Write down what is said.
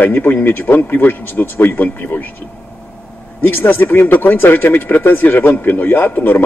Nie powinien mieć wątpliwości co do swoich wątpliwości. Nikt z nas nie powinien do końca życia mieć pretensji, że wątpię. No ja to normalnie.